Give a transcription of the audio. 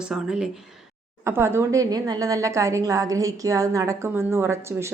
അല്ലേ? അപ്പോൾ അതുകൊണ്ട് തന്നെ നല്ല നല്ല കാര്യങ്ങൾ ആഗ്രഹിക്കുക, അത് നടക്കുമെന്ന് ഉറച്ച്.